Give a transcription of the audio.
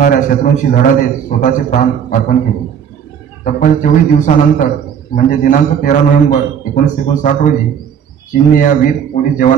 शत्रूंशी लढा देत स्वतःचे प्राण अर्पण केले. तब्बल 24 दिवसानंतर म्हणजे दिनांक 13 नोव्हेंबर 1959 रोजी चीनने या वीर पोलीस जवान.